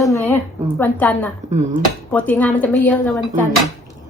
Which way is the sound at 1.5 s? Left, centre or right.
Right.